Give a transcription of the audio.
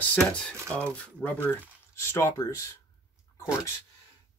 Set of rubber stoppers, corks.